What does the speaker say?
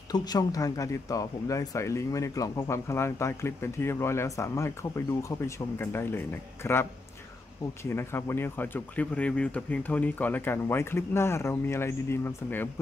ทุกช่องทางการติดต่อผมได้ใส่ลิงก์ไว้ในกล่องข้อความข้างล่างใต้คลิปเป็นที่เรียบร้อยแล้วสามารถเข้าไปดูเข้าไปชมกันได้เลยนะครับ โอเคนะครับ วันนี้ขอจบคลิปรีวิวแต่เพียงเท่านี้ก่อนละกันไว้คลิปหน้าเรามีอะไรดีๆมานำเสนอ